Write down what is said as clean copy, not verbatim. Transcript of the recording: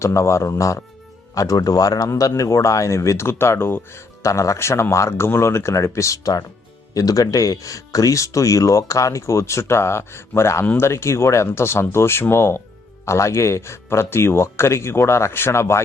వారు ఉన్నారు. అటువంటి వారిని అందరినీ కూడా ఆయన వెతుకుతాడు, తన రక్షణ మార్గంలోనికి నడిపిస్తాడు. ఎందుకంటే క్రీస్తు ఈ లోకానికి వచ్చుట మరి అందరికీ కూడా ఎంత సంతోషమో, అలాగే ప్రతి ఒక్కరికి కూడా రక్షణ భాగ్యం.